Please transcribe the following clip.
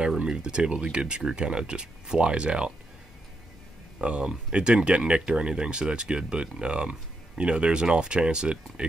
I remove the table, the gib screw kind of just flies out. It didn't get nicked or anything, so that's good, but you know, there's an off chance that it